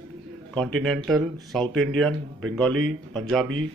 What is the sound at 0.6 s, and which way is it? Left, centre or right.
Speech, centre.